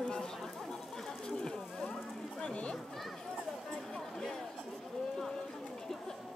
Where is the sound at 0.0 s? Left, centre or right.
Centre.